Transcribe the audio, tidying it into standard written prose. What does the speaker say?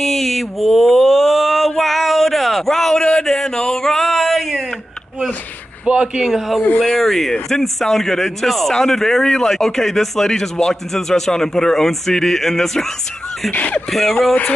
Whoa, wilder, wilder than Orion was fucking hilarious. Didn't sound good. It just sounded very like, okay, this lady just walked into this restaurant and put her own CD in this restaurant. Pillow.